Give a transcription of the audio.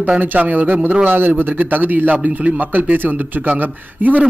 பழனிசாமி அவர்கள் முதல்வராக இருப்பதற்கு தகுதி இல்லை அப்படின்னு சொல்லி மக்கள் பேசி வந்துட்டு இருக்காங்க. இவர்